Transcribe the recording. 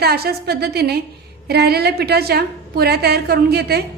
तर अशाच पद्धतीने राहिलेल्या पिठाच्या पुऱ्या तयार करून घेते.